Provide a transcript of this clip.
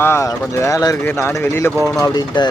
கொஞ்சம் வேலை இருக்குது, நானும் வெளியில் போகணும் அப்படின்ட்டாரு.